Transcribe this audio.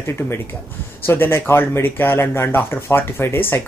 To Medi-Cal. So then I called Medi-Cal, and after 45 days I